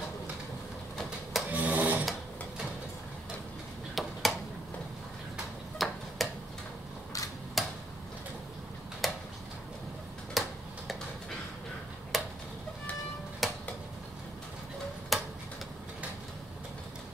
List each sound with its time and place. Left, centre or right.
1.5 s wood: right
3.9 s a sound: centre
5.8 s tick-tock: centre
7.6 s tick-tock: centre
9.0 s a sound: centre
10.4 s tick-tock: centre
12.1 s a sound: centre
13.4 s tick-tock: centre
15.1 s tick-tock: centre